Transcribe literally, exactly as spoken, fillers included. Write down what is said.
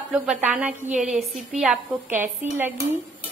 आप लोग बताना कि ये रेसिपी आपको कैसी लगी।